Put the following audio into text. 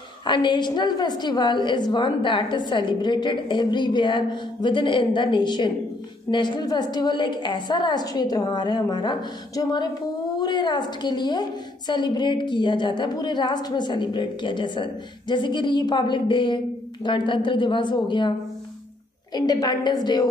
A national festival is one that is celebrated everywhere within in the nation. National festival एक ऐसा राष्ट्रीय त्यौहार है हमारा जो हमारे पूरे राष्ट्र के लिए सेलिब्रेट किया जाता है, पूरे राष्ट्र में सेलिब्रेट किया, जैसे कि रिपब्लिक डे, गणतंत्र दिवस हो गया, इंडिपेंडेंस डे।